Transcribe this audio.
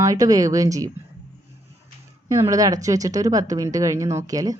വേവുകയും ചെയ്യും. ഇനി നമ്മളിത് അടച്ചു വെച്ചിട്ട് ഒരു 10 മിനിറ്റ് കഴിഞ്ഞ് നോക്കിയാൽ